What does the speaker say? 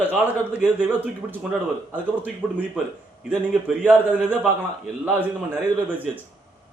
காலகட்டத்துக்கு எது தேவையோ தூக்கி பிடிச்சி கொண்டாடுவார், அதுக்கப்புறம் தூக்கி போட்டு மிதிப்பார். இதை நீங்க பெரியார் கதையிலே பார்க்கலாம். எல்லா விஷயம் நம்ம நிறைய தடவை பேசியாச்சு.